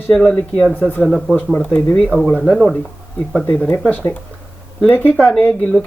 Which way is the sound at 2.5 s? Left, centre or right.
Centre.